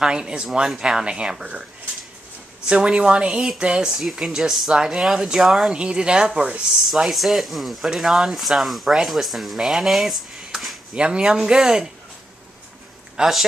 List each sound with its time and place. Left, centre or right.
0.0 s speech: centre
2.7 s speech: centre
3.9 s speech: centre
4.7 s speech: centre
5.7 s speech: centre
6.9 s speech: centre
11.0 s speech: centre
13.1 s speech: centre